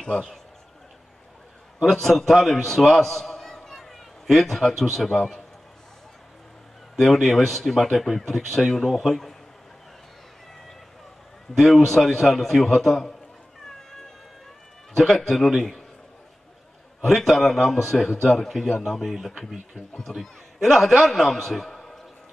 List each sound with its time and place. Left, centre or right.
0.0 s a man's voice: left
1.9 s a man's voice: centre
7.0 s a man's voice: centre
11.5 s a man's voice: centre
15.0 s a man's voice: centre
17.0 s a man's voice: centre